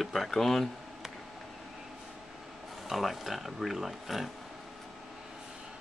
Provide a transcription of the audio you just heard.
Back on. I like that. I really like that.